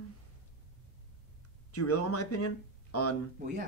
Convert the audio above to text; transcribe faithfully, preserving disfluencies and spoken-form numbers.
Do you really want my opinion on? Well, yeah.